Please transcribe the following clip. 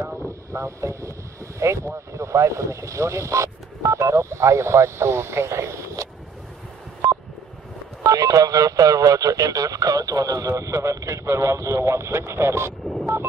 Mountain 8105, formation Juliet, start up IFR to Canefield. 8105, roger, in this current 107, cage bed 1016, start.